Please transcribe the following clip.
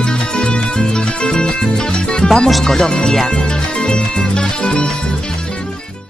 Vamos Colombia.